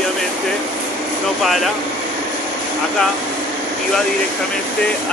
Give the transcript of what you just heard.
Obviamente no para acá y va directamente.